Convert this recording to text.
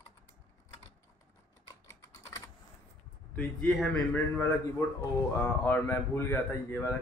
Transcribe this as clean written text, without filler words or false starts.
तो ये है मेम्ब्रेन वाला कीबोर्ड। और मैं भूल गया था ये वाला।